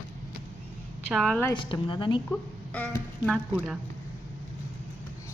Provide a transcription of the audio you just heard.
చాలా ఇష్టం కదా నీకు? నాకు కూడా.